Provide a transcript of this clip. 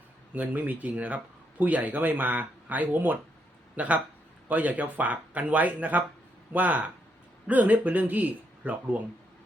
เงินไม่มีจริงนะครับ ผู้ใหญ่ก็ไม่มาหายหัวหมด นะครับ ก็อยากจะฝากกันไว้นะครับ ว่า เรื่องนี้เป็นเรื่องที่หลอกลวง